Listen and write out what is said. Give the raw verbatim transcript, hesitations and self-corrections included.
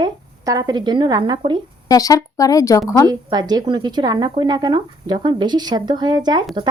তাড়াতাড়ির জন্য রান্না করি। প্রেসার কুকারে যখন বা যে কোনো কিছু রান্না করি না কেন, যখন বেশি সেদ্ধ হয়ে যায় তো।